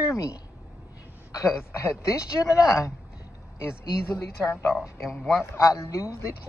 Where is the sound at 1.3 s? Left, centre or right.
Left.